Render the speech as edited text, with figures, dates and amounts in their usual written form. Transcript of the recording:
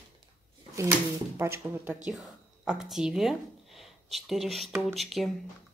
И пачку вот таких Активия. 4 штучки.